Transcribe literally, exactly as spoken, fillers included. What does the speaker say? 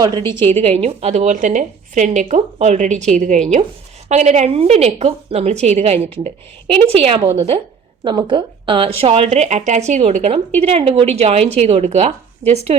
Already ചെയ്ത് കഴിഞ്ഞു. അതുപോലെ തന്നെ ഫ്രണ്ട് നെക്കും ഓൾറെഡി ചെയ്ത് കഴിഞ്ഞു. അങ്ങനെ രണ്ട് നെക്കും നമ്മൾ ചെയ്ത് കഴിഞ്ഞിട്ടുണ്ട്. ഇനി ചെയ്യാൻ പോകുന്നത് നമുക്ക് ഷോൾഡർ അറ്റാച്ച് ചെയ്ത് കൊടുക്കണം. ഇത് രണ്ടും കൂടി ജോയിൻ ചെയ്ത് കൊടുക്കുക. ജസ്റ്റ്.